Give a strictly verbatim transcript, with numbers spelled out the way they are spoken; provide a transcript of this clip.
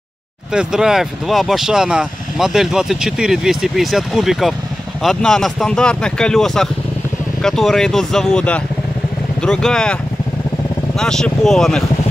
Тест-драйв, два Башана, модель двадцать четыре, двести пятьдесят кубиков. Одна на стандартных колесах, которые идут с завода, другая на шипованных.